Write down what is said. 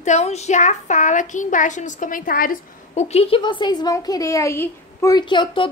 Então já fala aqui embaixo nos comentários o que que vocês vão querer aí, porque eu tô